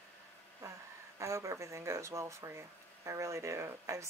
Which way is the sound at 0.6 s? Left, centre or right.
Right.